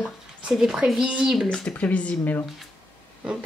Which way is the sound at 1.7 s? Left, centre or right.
Left.